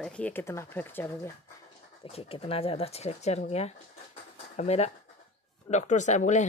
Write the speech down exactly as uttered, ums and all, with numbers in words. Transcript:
देखिए कितना फ्रैक्चर हो गया, देखिए कितना ज़्यादा फ्रैक्चर हो गया। अब मेरा डॉक्टर साहब बोले।